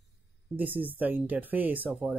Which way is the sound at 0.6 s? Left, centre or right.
Centre.